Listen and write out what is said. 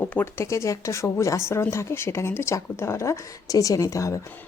ওপর থেকে যে একটা সবুজ আস্তরণ থাকে সেটা কিন্তু চাকু দ্বারা চেঁচে নিতে হবে।